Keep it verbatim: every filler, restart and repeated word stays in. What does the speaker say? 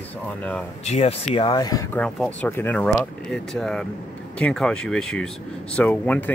On uh, G F C I, ground fault circuit interrupt, it um, can cause you issues. So one thing.